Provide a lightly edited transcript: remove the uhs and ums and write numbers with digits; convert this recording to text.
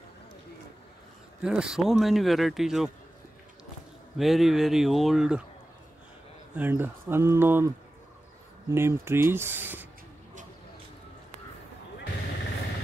There are so many varieties of very, very old and unknown name trees.